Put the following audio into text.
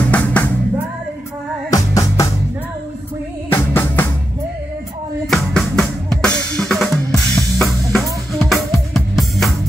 Riding high, and I was queen. Playing hard and fast, I had everything. I walked away.